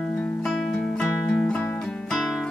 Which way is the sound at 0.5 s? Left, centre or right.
Centre.